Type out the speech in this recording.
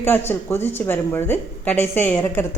காய்ச்சல் கொதித்து வரும்பொழுது கடைசியாக இறக்கிறதுக்கு.